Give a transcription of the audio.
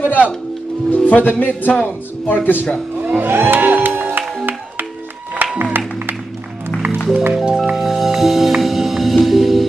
It up for the Midtones Orchestra.